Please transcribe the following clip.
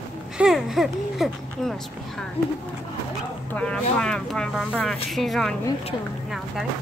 You must be high. She's on YouTube now.